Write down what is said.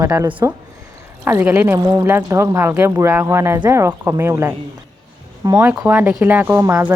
এটা লৈছোঁ। আজিকালি নেমুবিলাক ধৰক ভালকৈ বুঢ়া হোৱা নাই যে, ৰস কমেই ওলায়। মই খোৱা দেখিলে আকৌ মাজনী।